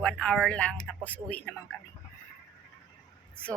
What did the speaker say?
1 hour lang, tapos uwi naman kami. So,